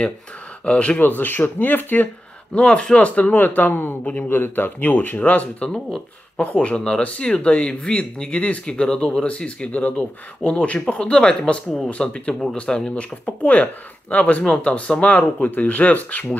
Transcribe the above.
Живет за счет нефти, ну а все остальное там, будем говорить так, не очень развито. Ну вот, похоже на Россию, да и вид нигерийских городов и российских городов, он очень похож. Давайте Москву, Санкт-Петербург оставим немножко в покое, а возьмем там Самару, какой-то Ижевск,